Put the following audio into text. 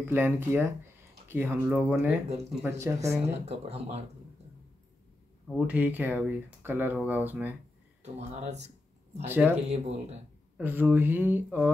Plan किया कि हम लोगों ने बच्चा करेंगे। कपड़ा मार दूंगा। वो ठीक है, अभी कलर होगा उसमें। तुम्हारा फायदे के लिए बोल रहे हैं। रूही और।